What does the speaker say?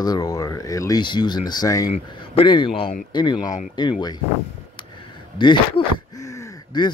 Or at least using the same. But anyway, this